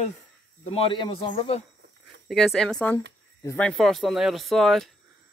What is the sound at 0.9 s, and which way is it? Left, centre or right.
Speech, left.